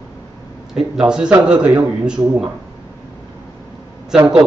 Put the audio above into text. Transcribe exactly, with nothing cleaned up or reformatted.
欸，老师上课可以用语音输入嘛？这样够。